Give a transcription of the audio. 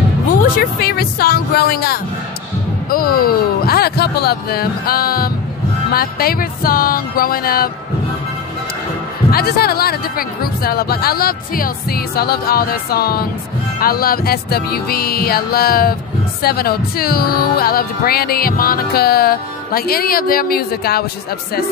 What was your favorite song growing up? Ooh, I had a couple of them. My favorite song growing up, I just had a lot of different groups that I loved. Like, I loved TLC, so I loved all their songs. I love SWV. I love 702. I loved Brandy and Monica. Like, any of their music, I was just obsessed.